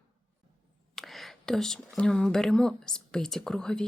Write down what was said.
Тож, беремо спиці кругові.